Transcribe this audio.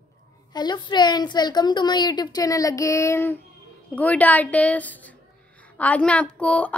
Hello friends, welcome to my YouTube channel again, good artist. आज मैं आपको